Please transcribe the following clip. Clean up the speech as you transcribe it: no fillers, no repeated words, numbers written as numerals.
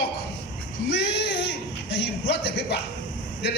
Me, and he brought the paper.